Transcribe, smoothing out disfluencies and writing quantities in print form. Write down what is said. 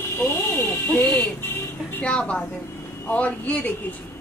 Oh great, क्या बात है। और ये देखिए जी।